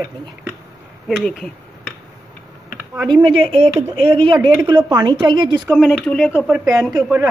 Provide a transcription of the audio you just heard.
करनी है। ये देखें, पानी में जो एक या 1.5 किलो पानी चाहिए, जिसको मैंने चूल्हे के ऊपर पैन के ऊपर।